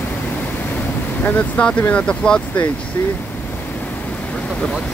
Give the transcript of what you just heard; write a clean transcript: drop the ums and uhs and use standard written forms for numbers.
And it's not even at the flood stage, see? Where's the flood?